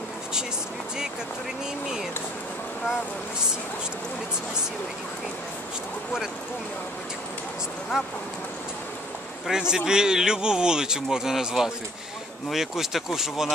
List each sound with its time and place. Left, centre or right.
7.9 s a man's voice: centre
9.5 s a man's voice: centre